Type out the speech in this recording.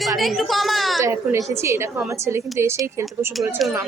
তো এখন এসেছি। এই দেখো আমার ছেলে কিন্তু এসেই খেলতে বসে পড়েছে, ওর মামা।